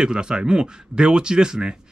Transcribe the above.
てください。もう出落ちですね。